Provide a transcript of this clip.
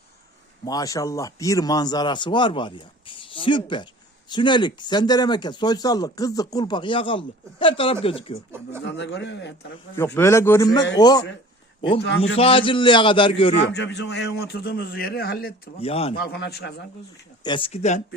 Maşallah bir manzarası var ya. Süper. Sünelik, Senderemeke, Soysallı, Kızlık, Kulpak, Yakallı. Her taraf gözüküyor. Buradan da görüyor her taraf görüyor. Yok böyle görünmez. O Lütfü amca Musa Acıllı'ya kadar görüyor. Amca bizim evin oturduğumuz yeri halletti bak. Yani. Balkona çıkarsan gözüküyor. Eskiden.